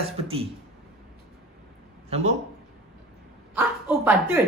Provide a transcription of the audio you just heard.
Peti. Sambung? Ah, oh pantun.